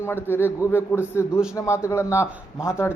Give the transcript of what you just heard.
ಮಾಡ್ತೀವಿ ರೀ? ಗೂಬೆ ಕೂಡಿಸ್ತೀವಿ, ದೂಷಣೆ ಮಾತುಗಳನ್ನು ಮಾತಾಡ್ತೀವಿ.